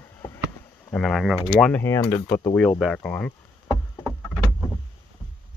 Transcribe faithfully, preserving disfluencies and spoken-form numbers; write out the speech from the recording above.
And then I'm gonna one-handed put the wheel back on.